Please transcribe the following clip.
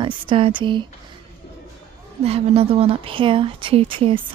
Sturdy. They have another one up here, two-tier.